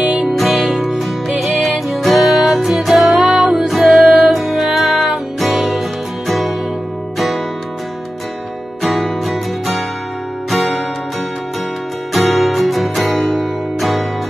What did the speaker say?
Me and your love to those around me.